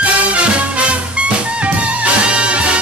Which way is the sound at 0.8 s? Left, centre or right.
Right.